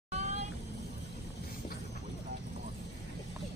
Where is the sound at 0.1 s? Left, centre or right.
Right.